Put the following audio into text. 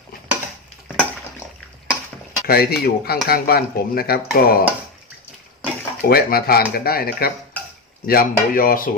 ใครที่อยู่ข้างๆบ้านผมนะครับ ก็ แวะมาทานกันได้นะครับ ยำหมูยอสูตร